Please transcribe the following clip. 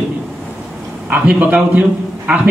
आफै पकाउँथ्यो, आफै।